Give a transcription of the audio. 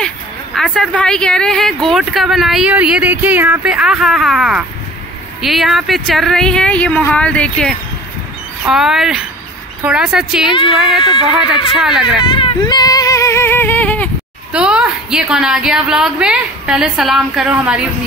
असद भाई कह रहे हैं गोट का बनाइए। और ये देखिए यहाँ पे आ हा हा हा, ये यहाँ पे चल रही हैं, ये माहौल देखिए। और थोड़ा सा चेंज हुआ है तो बहुत अच्छा लग रहा है। तो ये कौन आ गया व्लॉग में? पहले सलाम करो हमारी।